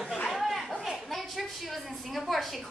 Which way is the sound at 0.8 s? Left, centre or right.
Centre.